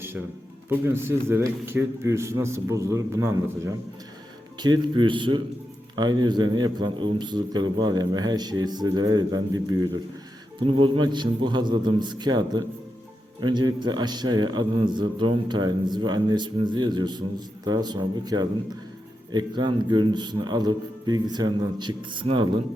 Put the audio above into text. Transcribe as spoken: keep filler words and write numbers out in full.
Bugün sizlere kilit büyüsü nasıl bozulur bunu anlatacağım. Kilit büyüsü aile üzerine yapılan olumsuzlukları bağlayan ve her şeyi size zarar eden bir büyüdür. Bunu bozmak için bu hazırladığımız kağıdı öncelikle aşağıya adınızı, doğum tarihinizi ve anne isminizi yazıyorsunuz. Daha sonra bu kağıdın ekran görüntüsünü alıp bilgisayarından çıktısını alın.